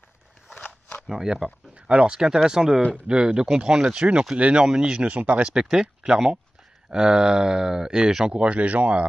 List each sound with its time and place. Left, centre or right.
0.7 s a sound: left
1.0 s speech: centre; by 5.5 s right
5.5 s speech: centre
8.4 s speech: right